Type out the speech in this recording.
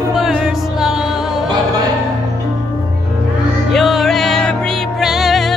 First love. Bye-bye. Your every breath.